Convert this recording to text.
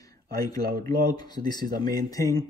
iCloud lock. So this is the main thing.